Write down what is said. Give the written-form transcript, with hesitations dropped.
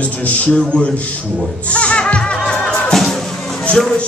Mr. Sherwood Schwartz. Sherwood.